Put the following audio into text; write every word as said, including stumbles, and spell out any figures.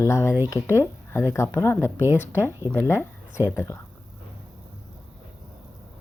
நல்லா வதக்கிட்டு அதுக்கப்புறம் அந்த பேஸ்ட்டை இதில் சேர்த்துக்கலாம்.